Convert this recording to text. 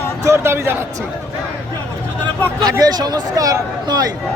জোর দাবি জানাচ্ছি। আগে সংস্কার নয়।